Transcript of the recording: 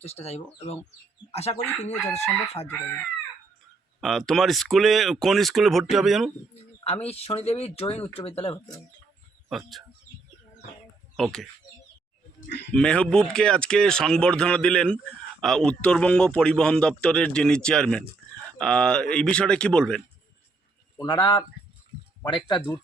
চেষ্টা চাইবো এবং আশা করি তিনিও যথাসম্ভব সাহায্য করবেন। তোমার স্কুলে কোন স্কুলে ভর্তি হবে জানো? আমি শনিদেবী জৈন উচ্চ বিদ্যালয়ে ভর্তি হব। আচ্ছা, ওকে। মেহবুবকে আজকে সংবর্ধনা দিলেন উত্তরবঙ্গ পরিবহন দপ্তরের যিনি চেয়ারম্যান, এই বিষয়টা কি বলবেন? ওনারা অনেকটা দূর।